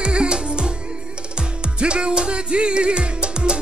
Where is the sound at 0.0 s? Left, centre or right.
Right.